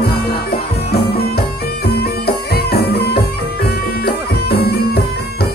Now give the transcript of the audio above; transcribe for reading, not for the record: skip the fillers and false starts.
(no speech)